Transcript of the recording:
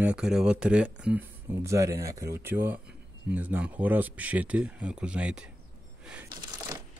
Някъде вътре, отзади някъде отива. Не знам, хора, спишете, ако знаете.